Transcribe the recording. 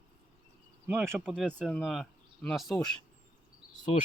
Ну, якщо подивитися на суш, суш.